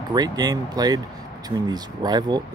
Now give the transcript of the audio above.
Great game played between these rival